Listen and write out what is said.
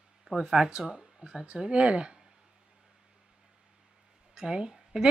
Poi vi faccio vedere, ok?